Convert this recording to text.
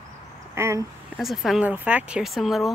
And as a fun little fact, here's some little